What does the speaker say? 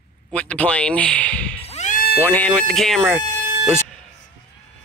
With the plane. One hand with the camera. Let's.